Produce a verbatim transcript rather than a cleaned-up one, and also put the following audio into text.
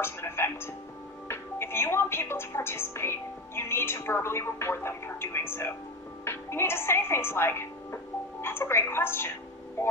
Effect. If you want people to participate, you need to verbally reward them for doing so. You need to say things like, "That's a great question."